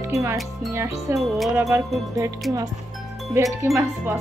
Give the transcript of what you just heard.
ভেটকি মাছ নিয়ে আসছে, ওর আবার খুব ভেটকি মাছ।